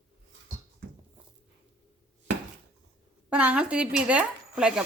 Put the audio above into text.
இப்போ நாங்கள் திருப்பி இதை குழைக்க.